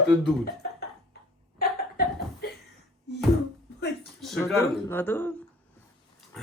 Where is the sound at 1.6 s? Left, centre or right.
Left.